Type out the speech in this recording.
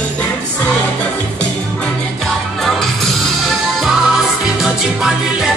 Them say, Pass the dutchie on the left.